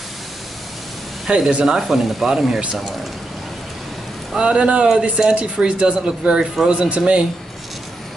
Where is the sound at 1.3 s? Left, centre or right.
Right.